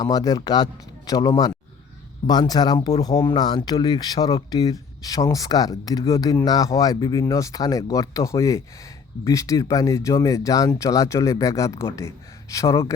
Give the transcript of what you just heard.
আমাদের কাজ চলমান। বাঞ্ছারামপুর হোমনা আঞ্চলিক সড়কটির সংস্কার দীর্ঘদিন না হওয়ায় বিভিন্ন স্থানে গর্ত হয়ে বৃষ্টির পানি জমে যান চলাচলে ব্যাঘাত ঘটে। সড়কের।